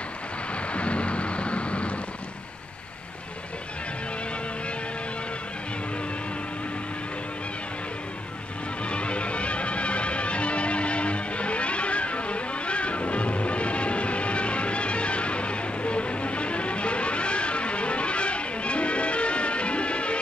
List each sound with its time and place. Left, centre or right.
0.6 s rain: left
8.8 s music: left